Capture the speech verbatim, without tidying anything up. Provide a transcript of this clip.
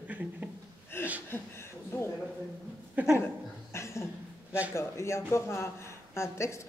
Bon. D'accord. Il y a encore un, un texte.